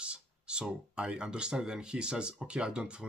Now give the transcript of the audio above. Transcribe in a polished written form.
So I understand. And he says, okay, I don't